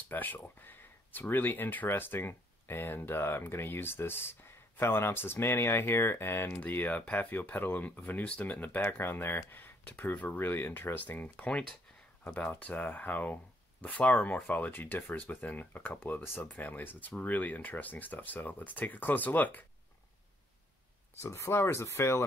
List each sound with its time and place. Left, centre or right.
0.1 s speech: left
6.6 s speech: left
21.2 s speech: left